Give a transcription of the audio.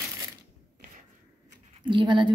ये वाला जो।